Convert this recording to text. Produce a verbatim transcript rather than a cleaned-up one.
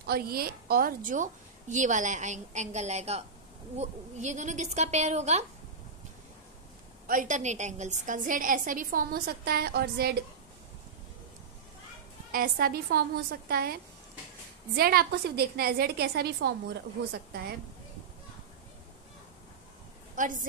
और ये और जो ये वाला एंगल आएगा वो, ये दोनों किसका पेयर होगा? अल्टरनेट एंगल्स का। Z ऐसा भी फॉर्म हो सकता है और Z ऐसा भी फॉर्म हो सकता है। Z आपको सिर्फ देखना है, Z कैसा भी फॉर्म हो, हो सकता है। और।